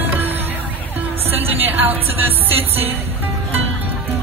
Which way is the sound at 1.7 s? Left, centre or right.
Right.